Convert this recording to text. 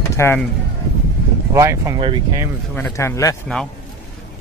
Turn right from where we came. If we're going to turn left now.